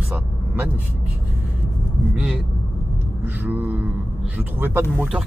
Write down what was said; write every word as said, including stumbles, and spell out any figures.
Ça magnifique, mais je je trouvais pas de moteur.